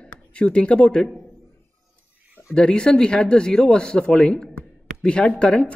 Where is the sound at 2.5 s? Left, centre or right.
Centre.